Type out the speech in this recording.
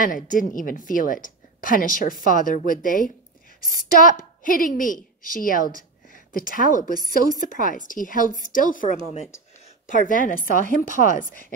Didn't even feel it. Punish her father, would they? "Stop hitting me," she yelled. The Talib was so surprised he held still for a moment. Parvana saw him pause.